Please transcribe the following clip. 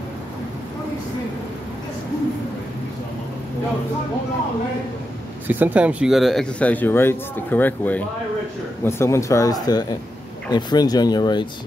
See, sometimes you got to exercise your rights the correct way. When someone tries to infringe on your rights.